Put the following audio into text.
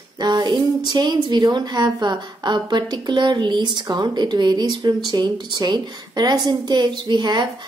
In chains, we don't have a particular least count. It varies from chain to chain. Whereas in tapes, we have